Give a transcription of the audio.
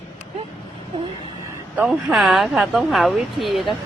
ต้องหาค่ะ ต้องหาวิธีนะคะ